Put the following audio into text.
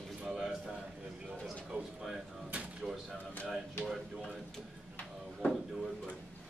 Be my last time as a coach playing Georgetown. I mean, I enjoyed doing it, want to do it, but.